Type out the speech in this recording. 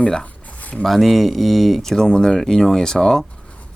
많이 이 기도문을 인용해서.